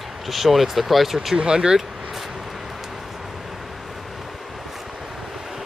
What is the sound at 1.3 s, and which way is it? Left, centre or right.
Speech, right.